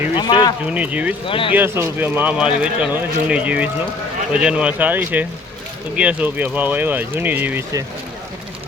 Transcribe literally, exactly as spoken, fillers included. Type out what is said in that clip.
જીવીસ છે, જૂની જીવીસ, અગિયારસો રૂપિયામાં આ માલ વેચાણ હોય. જૂની જીવીસનો વજનમાં સારી છે, અગિયારસો રૂપિયા ભાવ આવ્યા. જૂની જીવીસ છે.